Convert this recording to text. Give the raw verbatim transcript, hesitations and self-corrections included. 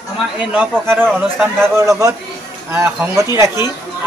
আমাৰ এই নপ্ৰসাদৰ অনুষ্ঠান ভাগৰ লগত সংগতি ৰাখি।